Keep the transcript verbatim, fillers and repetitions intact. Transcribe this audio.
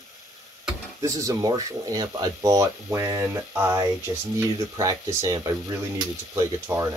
This is a Marshall amp I bought when I just needed a practice amp. I really needed to play guitar and